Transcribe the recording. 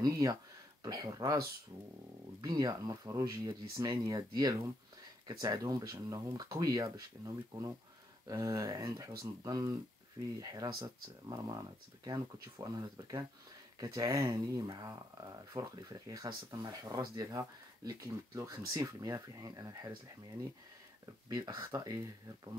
غنية بالحراس، والبنية المورفولوجيه الجسمانية ديالهم كتساعدهم باش انهم قوية، باش انهم يكونوا عند حسن الظن في حراسة مرمى نهضة بركان. وكتشوفوا ان نهضة بركان كتعاني مع الفرق الافريقية، خاصة مع الحراس ديالها اللي كيمثلوا 50%، في حين ان الحارس الحمياني بالاخطاء ربما.